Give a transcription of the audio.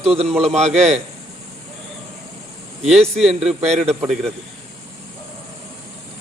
தூதன் மூலமாக இயேசு என்று பெயரிடப்படுகிறது.